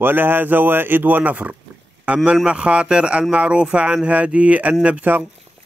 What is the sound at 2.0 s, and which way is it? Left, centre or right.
A man's voice, right.